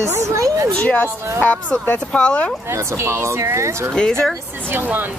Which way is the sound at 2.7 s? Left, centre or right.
Right.